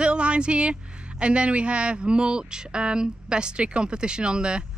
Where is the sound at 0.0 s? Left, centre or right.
Right.